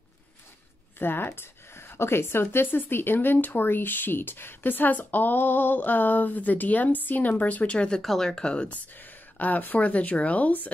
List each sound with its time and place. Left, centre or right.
0.9 s speech: left
2.5 s speech: left
8.0 s speech: centre
8.3 s speech: centre
8.6 s speech: left